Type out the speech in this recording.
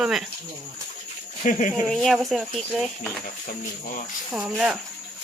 แม่โอ้ยเงียบไปใส่พริกเลย นี่ครับตำหนิพ่อ หอมแล้ว